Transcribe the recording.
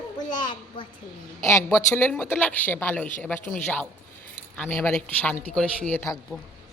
এক বছর। এক বছরের মতো লাগছে, ভালো হয়েছে। এবার তুমি যাও, আমি এবার একটু শান্তি করে শুয়ে থাকবো।